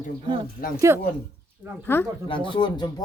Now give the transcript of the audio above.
ชุมพรหลังสวน ฮะ หลังสวนชุมพ.